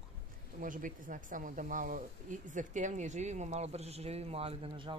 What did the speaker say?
To može biti znak samo da malo i zahtjevnije živimo, malo brže živimo, ali da nažalost